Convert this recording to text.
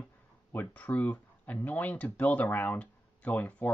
would prove annoying to build around going forward.